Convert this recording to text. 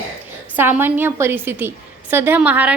सामान्य परिस्थिती. सध्या महाराष्ट्र.